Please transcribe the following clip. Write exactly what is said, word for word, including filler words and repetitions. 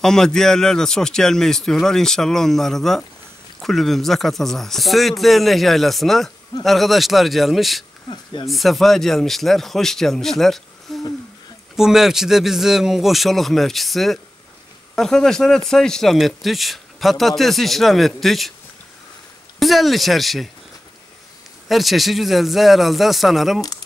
Ama diğerler de çok gelmeyi istiyorlar. İnşallah onları da kulübümüze katacağız. Söğütlerine Yaylası'na arkadaşlar gelmiş. Sefa gelmişler, hoş gelmişler. Bu mevkide bizim Koşoluk mevkisi. Arkadaşlara çay ikram ettik. Patates ikram ettik. Güzellik her şey. Her çeşit güzel herhalde sanırım.